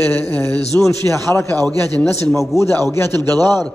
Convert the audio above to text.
zone فيها حركة أو جهة الناس الموجودة أو جهة الجدار.